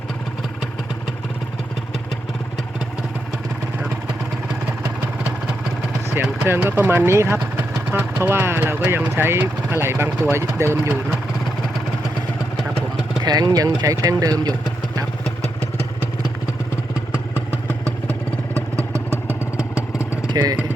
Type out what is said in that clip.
ครับ เสียงเครื่องก็ประมาณนี้ครับ เพราะว่าเราก็ยังใช้อะไหล่บางตัวเดิมอยู่เนาะ ครับผมแข้งยังใช้แข้งเดิมอยู่ครับ โอเค